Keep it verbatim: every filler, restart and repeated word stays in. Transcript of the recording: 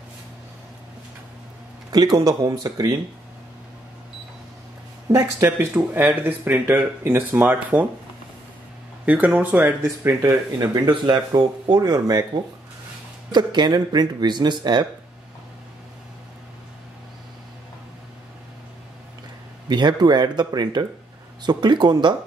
Click on the home screen. Next step is to add this printer in a smartphone. You can also add this printer in a Windows laptop or your MacBook. The Canon Print Business app, we have to add the printer. So click on the